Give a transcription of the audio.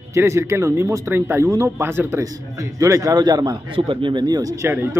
Quiere decir que en los mismos 31 vas a hacer 3. Yo le declaro ya, hermano. Súper bienvenidos. Chévere. ¿Y tú?